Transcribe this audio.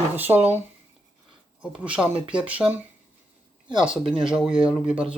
To solą, oprószamy pieprzem. Ja sobie nie żałuję, ja lubię bardzo.